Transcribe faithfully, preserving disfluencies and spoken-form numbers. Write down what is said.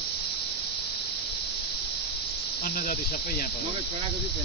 अन्न जति सबै यहाँ पाउँछ।